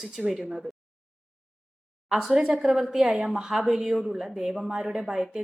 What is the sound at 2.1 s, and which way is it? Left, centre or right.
A woman's voice, centre.